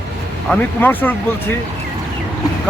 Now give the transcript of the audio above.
আমি কুমার স্বরূপ বলছি।